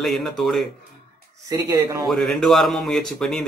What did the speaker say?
எண்ணத்தோடு சிரிக்க வைக்கணும். ஒரு 2 வாரமா முயற்சி பண்ணி.